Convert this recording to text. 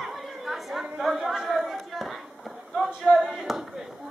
Do čiary! Do čiary!